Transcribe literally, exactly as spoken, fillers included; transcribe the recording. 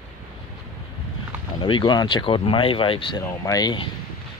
And we go and check out my vibes, you know, my.